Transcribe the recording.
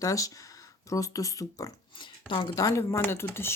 Теж просто супер. Так, далі в мене тут.